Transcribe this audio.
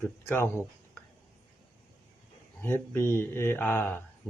1.96 HBAR.